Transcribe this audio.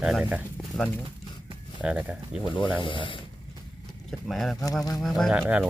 Đây đây ca. Lanh quá. Đây đây ca, giữ mình lúa lan được hả? Chết mẹ rồi, khoan. Ra luôn.